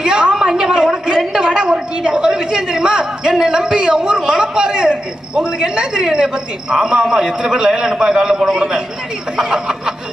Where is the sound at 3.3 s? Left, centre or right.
Centre.